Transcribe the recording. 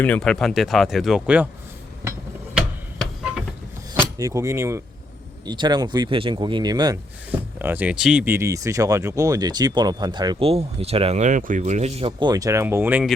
발판대 다 대두었고요. 이 고객님, 이 차량을 구입하신 고객님은 지금 지입일이 있으셔가지고 이제 지입 번호판 달고 이 차량을 구입을 해주셨고, 이 차량 뭐 운행